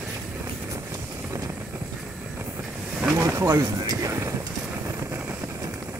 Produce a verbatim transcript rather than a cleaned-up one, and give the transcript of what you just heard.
And we're closing it again.